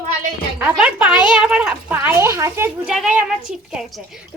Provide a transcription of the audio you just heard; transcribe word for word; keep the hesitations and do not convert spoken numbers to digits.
আবার পায়ে, আমার পায়ে হাতে দু জায়গায় আমার ছিটকে গেছে।